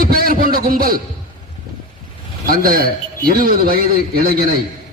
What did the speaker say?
பேர் கொண்ட கும்பல் அந்த 20 வயது இளைஞனை.